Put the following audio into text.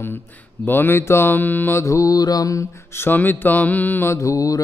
Bhamitam Madhuram Shamitam Madhuram.